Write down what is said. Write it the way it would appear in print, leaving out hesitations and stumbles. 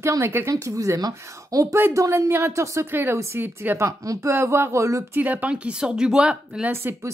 On a quelqu'un qui vous aime. Hein. On peut être dans l'admirateur secret, là aussi, les petits lapins. On peut avoir le petit lapin qui sort du bois. Là, c'est possible.